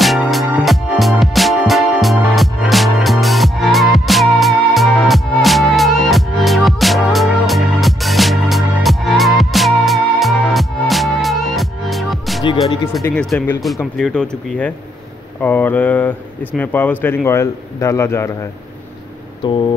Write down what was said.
जी गाड़ी की फ़िटिंग इस टाइम बिल्कुल कंप्लीट हो चुकी है और इसमें power steering oil डाला जा रहा है। तो।